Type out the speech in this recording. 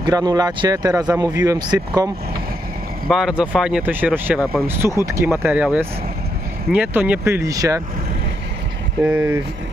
Granulacie, teraz zamówiłem sypką. Bardzo fajnie to się rozsiewa, powiem, suchutki materiał jest. Nie, to nie pyli się.